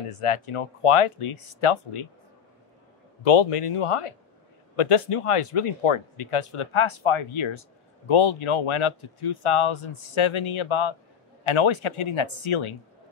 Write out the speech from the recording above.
Is that, quietly, stealthily, gold made a new high. But this new high is really important because for the past 5 years, gold, went up to 2,070 about and always kept hitting that ceiling.